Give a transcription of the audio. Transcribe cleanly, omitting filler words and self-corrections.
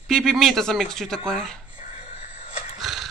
Пипимитас, amigos, что такое?